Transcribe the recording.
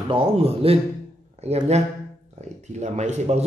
Đó ngửa lên anh em nhé. Đấy, thì là máy sẽ báo.